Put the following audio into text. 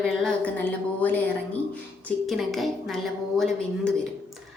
വെള്ളമൊക്കെ നല്ലപോലെ ഇറങ്ങി ചിക്കനൊക്കെ നല്ലപോലെ വെന്ത് വരും.